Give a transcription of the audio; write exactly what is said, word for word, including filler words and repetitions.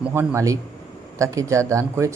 মহান মালিক তাকে যা দান করেছেন।